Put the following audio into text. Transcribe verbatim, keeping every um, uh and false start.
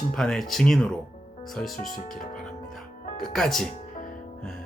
심판의 증인으로 서 있을 수 있기를 바랍니다. 끝까지.